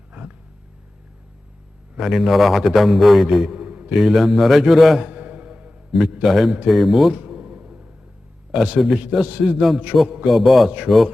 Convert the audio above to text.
Məni narahat edən bu idi. Deyilənlərə görə müttəhim Teymur əsirlikdə sizlə çox qaba, çox